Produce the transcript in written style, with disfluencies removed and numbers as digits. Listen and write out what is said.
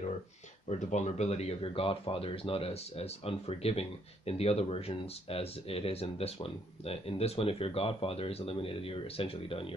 Or the vulnerability of your Godfather is not as unforgiving in the other versions as it is in this one. In this one, if your Godfather is eliminated, you're essentially done.